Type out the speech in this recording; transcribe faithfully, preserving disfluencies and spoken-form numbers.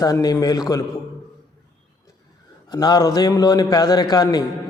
మేల్కొలుపు. నా హృదయంలోని పేదరికాన్ని.